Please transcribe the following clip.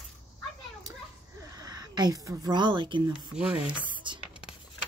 I frolic in the forest.